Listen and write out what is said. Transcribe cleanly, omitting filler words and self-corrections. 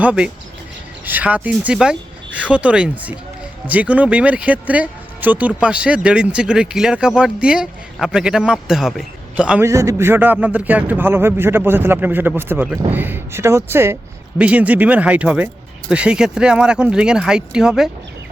হবে 7 inch by 17 ইঞ্চি। যে কোনো বিমের ক্ষেত্রে চতুর্পাশে 1.5 ইঞ্চি করে ক্লিয়ার কাভার দিয়ে আপনাকে এটা মাপতে হবে। তো আমি যদি বিষয়টা আপনাদেরকে একটু ভালোভাবে বিষয়টা বোঝাই তাহলে আপনি বিষয়টা বুঝতে পারবেন। সেটা হচ্ছে 20 ইঞ্চি বিমের হাইট হবে। তো সেই ক্ষেত্রে আমার এখন রিংয়ের হাইটটি হবে।